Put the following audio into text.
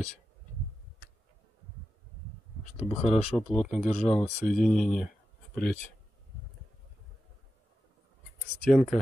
Чтобы хорошо плотно держалось соединение впредь. Стенка.